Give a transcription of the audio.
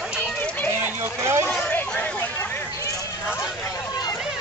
Man, you okay?